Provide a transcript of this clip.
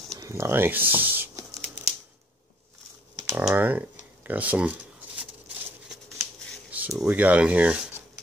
Nice. Alright, got some, see what we got in here.